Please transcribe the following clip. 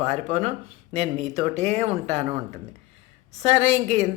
పారిపోను, నేను మీతోటే ఉంటాను అంటుంది. సరే, ఇంక.